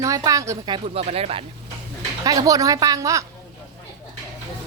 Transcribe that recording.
น้อยปังเออไปขายปุ่นบ่ไปแล้วบาทนี่ ขายข้าวโพดน้อยปังบ่